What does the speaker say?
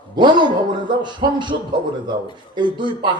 গণভবনে যাও, সংসদ ভবনে যাও, এই দুই পাহাড়।